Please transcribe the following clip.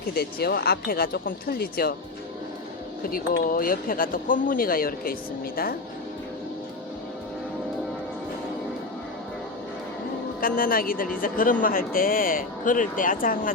이렇게 됐지요. 앞에가 조금 틀리죠. 그리고 옆에가 또 꽃무늬가 이렇게 있습니다. 갓난아기들 이제 걸음마 할 때 걸을 때 아장아장.